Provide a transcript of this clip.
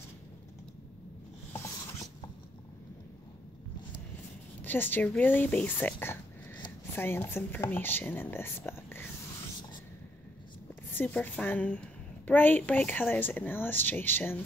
Just your really basic science information in this book. It's super fun, bright, bright colors and illustrations.